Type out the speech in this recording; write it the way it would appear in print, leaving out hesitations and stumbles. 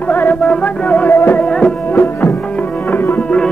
پر محمد.